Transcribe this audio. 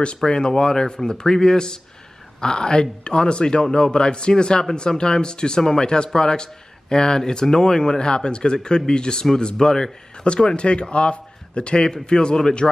Spraying the water from the previous. I honestly don't know, but I've seen this happen sometimes to some of my test products, and it's annoying when it happens because it could be just smooth as butter. Let's go ahead and take off the tape. It feels a little bit dry.